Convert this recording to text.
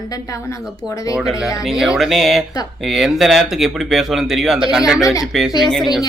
கண்டென்ட்டாகவும் நாங்கள் போடவே கிடையாது. நீங்க உடனே எந்த நேரத்துக்கு எப்படி பேசணும்னு தெரியும், அந்த கண்டென்ட் வச்சு பேசுவீங்க. நீங்க.